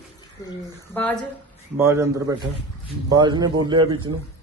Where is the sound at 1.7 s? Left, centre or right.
Centre.